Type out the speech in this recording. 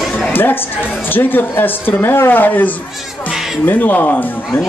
Next, Jacob Estremera is Minlon.